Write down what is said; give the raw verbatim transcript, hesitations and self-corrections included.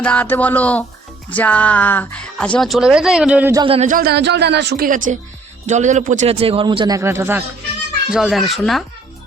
দাঁড়াতে বলো। যা আজকে আমার চলে গেছে। জল দেয় না, জল দেয় না, জল দেয় না, শুকিয়ে গেছে, জলে জলে পচে গেছে ঘর মোছা ন্যাকড়াটা। থাক, জল দেয় না শোনা।